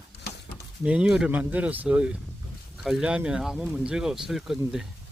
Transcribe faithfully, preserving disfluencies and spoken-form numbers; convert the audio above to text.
매뉴얼을 만들어서 관리하면 아무 문제가 없을 건데.